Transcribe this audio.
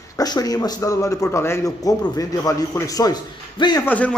Cachoeirinha é uma cidade do lado de Porto Alegre, eu compro, vendo e avalio coleções. Venha fazer uma